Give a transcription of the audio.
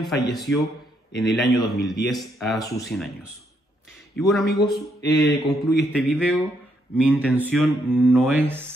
Falleció en el año 2010 a sus 100 años. Y bueno amigos, concluye este video. Mi intención no es